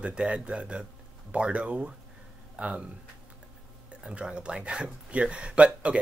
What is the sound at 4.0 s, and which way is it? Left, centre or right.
Speech, centre.